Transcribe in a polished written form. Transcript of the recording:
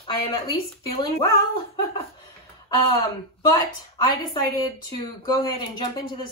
I am at least feeling well. But I decided to go ahead and jump into this